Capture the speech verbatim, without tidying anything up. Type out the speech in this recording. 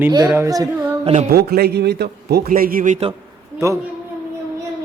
નીંદર આવે છે. અને ભૂખ લાગી હોય તો ભૂખ લાગી હોય તો તો.